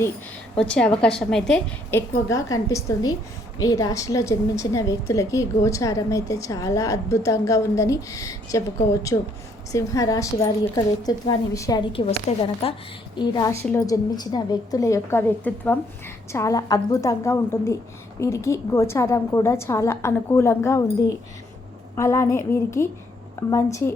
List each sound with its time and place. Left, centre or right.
0.5 s a woman's voice: centre
21.9 s a woman's voice: centre